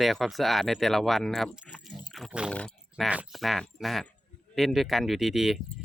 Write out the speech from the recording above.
ความสะอาดในแต่ละวันนะครับ โอ้โหน่าน่าน่าเล่นด้วยกันอยู่ดีๆ